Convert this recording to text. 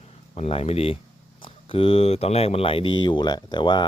มันไหลไม่ดี คือตอนแรกมันไหลดีอยู่แหละ แต่ว่า